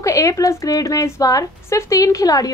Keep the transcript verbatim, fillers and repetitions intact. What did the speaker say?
ए plus grade में इस बार सिर्फ तीन खिलाड़ियों।